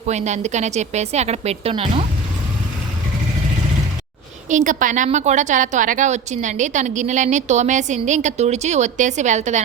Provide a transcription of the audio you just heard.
పోయింది, అందుకనే చెప్పేసి అక్కడ పెట్టున్నాను. ఇంకా పనమ్మ కూడా చాలా త్వరగా వచ్చిందండి. తను గిన్నెలన్నీ తోమేసింది, ఇంకా తుడిచి ఒత్తేసి వెళ్తుంది.